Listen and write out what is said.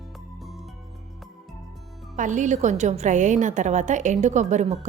పల్లీలు కొంచెం ఫ్రై అయిన తర్వాత ఎండు కొబ్బరి ముక్కలు.